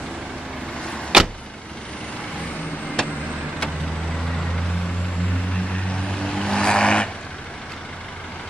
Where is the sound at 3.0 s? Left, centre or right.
Centre.